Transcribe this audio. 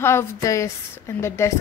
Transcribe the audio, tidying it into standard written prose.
Of this in the